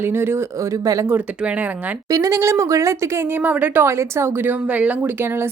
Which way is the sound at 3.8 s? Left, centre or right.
Right.